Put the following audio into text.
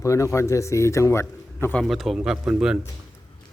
อำเภอนครชัยศรีจังหวัดนครปฐมครับเพื่อนๆ